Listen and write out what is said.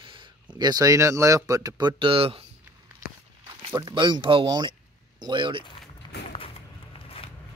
I guess ain't nothing left but to put the boom pole on it, weld it.